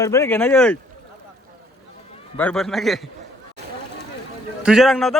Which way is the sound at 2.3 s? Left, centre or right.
Centre.